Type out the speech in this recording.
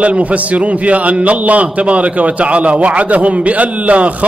المفسرون فيها أن الله تبارك وتعالى وعدهم بألا.